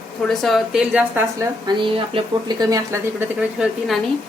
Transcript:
थोडंसं तेल जास्त असलं आणि आपल्या पोटली कमी असला तर इकडे तिकडे खेळतील आणि.